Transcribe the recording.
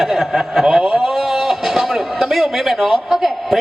ဩကောင်းမလို့သမီးကိုမင်းမယ်နော် ဟုတ်ကဲ့။